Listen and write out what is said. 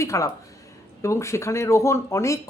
খারাপ। এবং সেখানে রোহন অনেক।